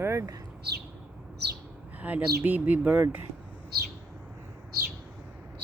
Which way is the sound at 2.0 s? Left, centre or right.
Centre.